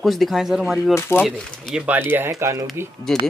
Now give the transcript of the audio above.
कुछ दिखाएं सर हमारे व्यूअर्स को आप। ये देखो, ये बालियां हैं कानों की। जी जी।